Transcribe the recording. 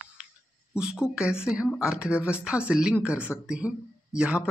उसको कैसे हम अर्थव्यवस्था से लिंक कर सकते हैं, यहाँ पर।